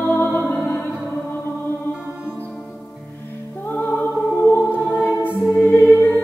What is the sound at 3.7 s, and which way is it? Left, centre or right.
Music, left.